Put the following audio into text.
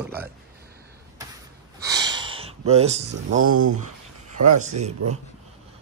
Like, bro, this is a long process, bro.